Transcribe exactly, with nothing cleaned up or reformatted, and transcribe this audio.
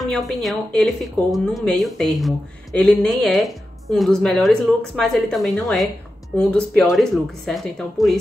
Na minha opinião, ele ficou no meio termo. Ele nem é um dos melhores looks, mas ele também não é um dos piores looks, certo? Então, por isso